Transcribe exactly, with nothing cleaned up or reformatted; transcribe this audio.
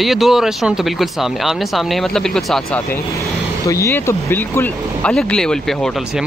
ये दो रेस्टोरेंट तो बिल्कुल सामने आमने सामने है, मतलब बिल्कुल साथ साथ हैं। तो ये तो बिल्कुल अलग लेवल पे होटल्स है।